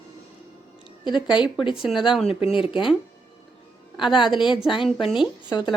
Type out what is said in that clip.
இது கைப்பிடி சின்னதாக ஒன்று பின்னிருக்கேன். அதை அதிலேயே ஜாயின் பண்ணி செவுத்துல.